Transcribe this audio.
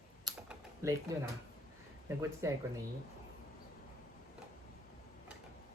เล็กด้วยนะ นึกว่าจะใหญ่กว่านี้